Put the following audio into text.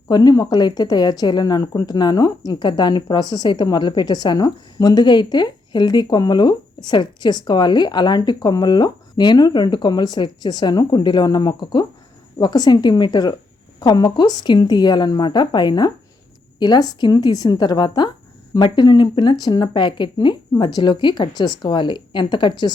కొన్ని మొక్కలు అయితే తయారు చేయాలని అనుకుంటున్నాను. ఇంకా దాని ప్రాసెస్ అయితే మొదలు పెట్టేశాను. ముందుగా అయితే హెల్దీ కొమ్మలు సెలెక్ట్ చేసుకోవాలి. అలాంటి కొమ్మల్లో నేను 2 కొమ్మలు సెలెక్ట్ చేశాను. కుండీలో ఉన్న మొక్కకు 1 సెంటీమీటర్ కొమ్మకు స్కిన్ తీయాలన్నమాట పైన. ఇలా స్కిన్ తీసిన తర్వాత మట్టిని నింపిన చిన్న ప్యాకెట్ని మధ్యలోకి కట్ చేసుకోవాలి. ఎంత కట్